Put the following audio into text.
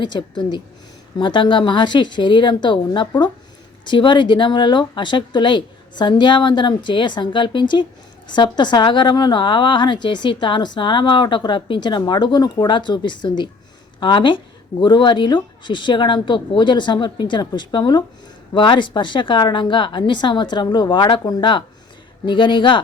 చెప్తుంది. మతంగ మహర్షి శరీరంతో ఉన్నప్పుడు చివరి దినములలో అశక్తులై సంధ్యావందనం చేయ సంకల్పించి సప్తసాగరములను ఆవాహన చేసి తాను స్నానమావుటకు రప్పించిన మడుగును కూడా చూపిస్తుంది. ఆమె గురువర్యులు శిష్యగణంతో పూజలు సమర్పించిన పుష్పములు వారి స్పర్శ కారణంగా అన్ని సంవత్సరములు వాడకుండా నిగనిగా.